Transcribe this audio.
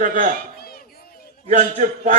टाका. यांचे.